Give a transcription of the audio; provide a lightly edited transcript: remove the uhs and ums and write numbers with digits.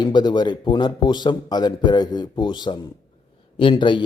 50 வரை புனர்பூசம், அதன் பிறகு பூசம். இன்றைய